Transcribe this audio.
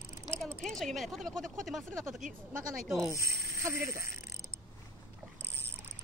毎回テンション緩めない。例えばこうやってまっすぐなった時巻かないと外れると。